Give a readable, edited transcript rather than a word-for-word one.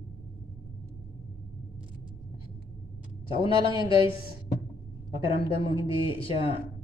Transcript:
Sa una lang yan guys. Pakiramdam mo hindi siya.